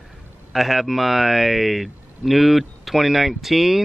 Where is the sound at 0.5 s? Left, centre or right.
Centre.